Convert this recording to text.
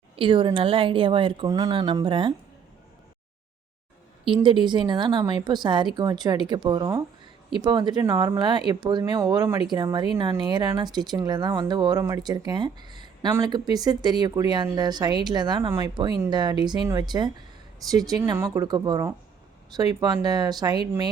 இது ஒரு நல்ல ஐடியாவாக இருக்கும்னு நான் நம்புகிறேன். இந்த டிசைனை தான் நாம் இப்போ சாரீக்கும் வச்சு அடிக்க போகிறோம். இப்போ வந்துட்டு நார்மலாக எப்போதுமே ஓரம் அடிக்கிற மாதிரி நான் நேரான ஸ்டிச்சிங்கில் தான் வந்து ஓரம் அடிச்சிருக்கேன். நம்மளுக்கு பிசு தெரியக்கூடிய அந்த சைடில் தான் நம்ம இப்போ இந்த டிசைன் வச்ச ஸ்டிச்சிங் நம்ம கொடுக்க போகிறோம். ஸோ இப்போ அந்த சைடு.